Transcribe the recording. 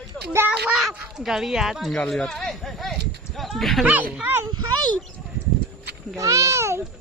Dawat. Nggak lihat. Nggak lihat. Nggak lihat. Hey, hey. Nggak lihat.